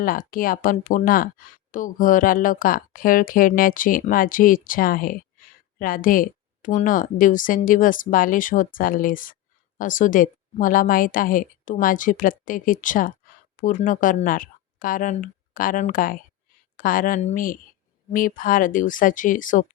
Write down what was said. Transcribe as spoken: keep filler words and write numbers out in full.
की आपण पुन्हा तो घर आलं का खेळ खेळण्याची माझी इच्छा आहे. राधे, तू न दिवसेंदिवस बालिश होत चाललीस. असू देत, मला माहीत आहे तू माझी प्रत्येक इच्छा पूर्ण करणार. कारण. कारण काय? कारण मी. मी फार दिवसाची सोबतीण.